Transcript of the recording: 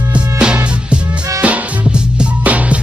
(no speech)